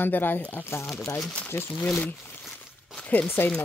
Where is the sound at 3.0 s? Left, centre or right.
Left.